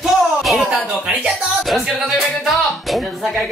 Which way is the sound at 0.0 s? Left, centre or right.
Centre.